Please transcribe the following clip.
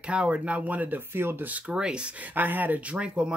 Coward and I wanted to feel disgrace. I had a drink while my